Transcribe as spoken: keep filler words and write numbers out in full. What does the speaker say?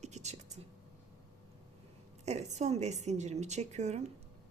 iki çıktım. Evet, son beş zincirimi çekiyorum.